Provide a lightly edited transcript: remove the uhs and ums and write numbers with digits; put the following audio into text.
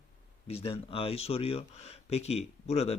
Bizden A'yı soruyor. Peki burada